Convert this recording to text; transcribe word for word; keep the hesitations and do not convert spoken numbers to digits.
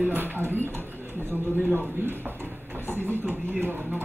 Leur avis, ils ont donné leur vie, si vite oublié leur nom.